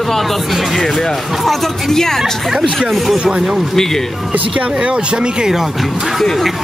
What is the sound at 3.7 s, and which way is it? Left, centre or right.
Speech, centre.